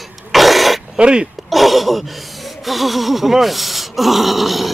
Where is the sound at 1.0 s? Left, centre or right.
Centre.